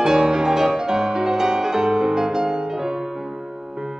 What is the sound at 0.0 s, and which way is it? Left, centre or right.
Music, right.